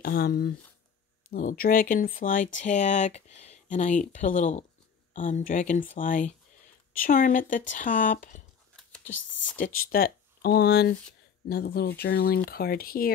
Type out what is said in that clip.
little dragonfly tag, and I put a little dragonfly charm at the top. Just stitched that on. Another little journaling card here.